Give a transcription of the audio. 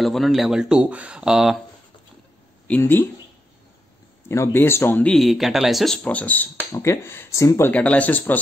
1 and level 2 in the, you know, based on the catalysis process. Okay, simple catalysis process.